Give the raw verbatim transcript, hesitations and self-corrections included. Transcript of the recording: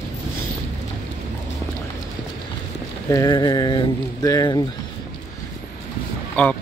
And then up.